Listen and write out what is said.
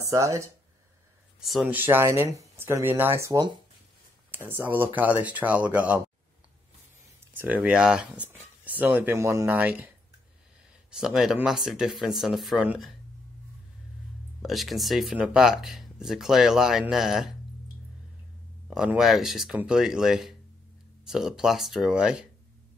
Side, sun shining, it's going to be a nice one. Let's have a look how this trowel got on. So here we are. It's only been one night. It's not made a massive difference on the front, but as you can see from the back, there's a clear line there on where it's just completely took the plaster away.